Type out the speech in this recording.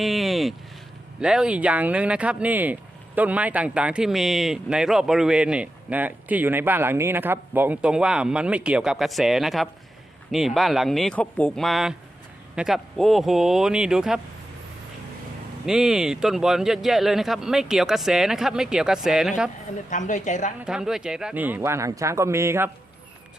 แล้วอีกอย่างหนึ่งนะครับนี่ต้นไม้ต่างๆที่มีในรอบบริเวณนี่นะที่อยู่ในบ้านหลังนี้นะครับ บอกตรงว่ามันไม่เกี่ยวกับกระแสนะครับ นี่บ้านหลังนี้เขาปลูกมานะครับ โอ้โหนี่ดูครับ นี่ต้นบอนเยอะแยะเลยนะครับ ไม่เกี่ยวกระแสนะครับ ไม่เกี่ยวกระแสนะครับ ทำด้วยใจรักนะครับ ทำด้วยใจรักนี่ว่านหางช้างก็มีครับ